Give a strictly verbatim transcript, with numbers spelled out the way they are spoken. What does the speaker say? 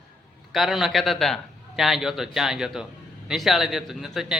કારણના કહેતા હતા ત્યાં ગયો તો, ત્યાં ગયો તો, નિશાળે ગયો તો, ન તો ક્યાંય.